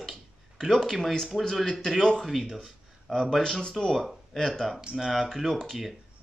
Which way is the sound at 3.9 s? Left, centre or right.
Centre.